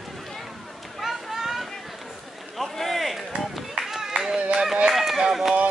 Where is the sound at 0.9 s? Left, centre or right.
Centre.